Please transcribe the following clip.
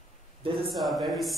This is a very